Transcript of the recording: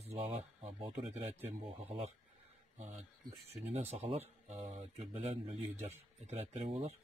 Боотур этэрээт диэн бу сахалар, сүнньүнэн сахалар түөлбэлээн үлэлии сылдьар этэрээттэрэ буолар.